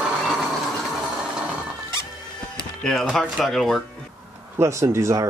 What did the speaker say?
Yeah, the heart's not gonna work. Less than desirable.